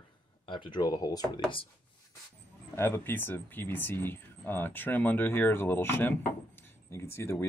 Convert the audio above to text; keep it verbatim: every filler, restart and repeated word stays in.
I have to drill the holes for these. I have a piece of P V C uh, trim under here as a little shim. You can see the wheel.